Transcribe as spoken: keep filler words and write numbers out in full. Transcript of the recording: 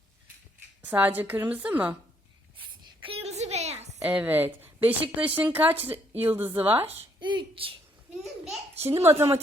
Sadece kırmızı mı? Kırmızı beyaz. Evet. Beşiktaş'ın kaç yıldızı var? Üç. Benim Şimdi matematik.